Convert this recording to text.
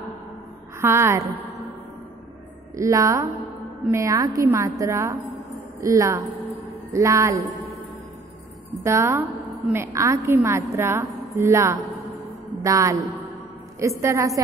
हार। ला में आ की मात्रा ला, लाल। The में आ की मात्रा ला, दाल। इस तरह से।